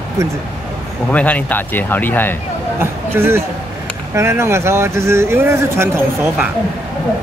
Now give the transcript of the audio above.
棍子。我后面看你打结，好厉害。啊，就是刚才弄的时候，就是因为那是传统手法。